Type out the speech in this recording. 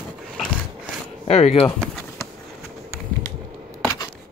There we go.